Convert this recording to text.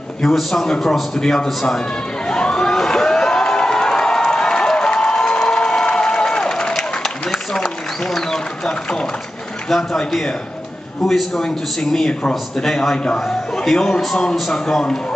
You were sung across to the other side. And this song is born out of that thought, that idea. Who is going to sing me across the day I die? The old songs are gone.